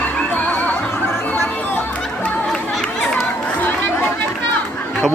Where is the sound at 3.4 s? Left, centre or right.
Left.